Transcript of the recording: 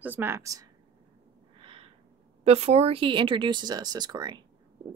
Says Max. Before he introduces us, says Corey.